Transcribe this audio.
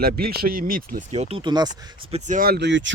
Для більшої міцності. Отут у нас спеціальною.